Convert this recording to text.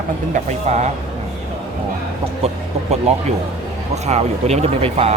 มันเป็นแบบไฟฟ้า อ๋อต้องปลดล็อกอยู่ก็คาอยู่ตัวนี้มันจะเป็นไฟฟ้า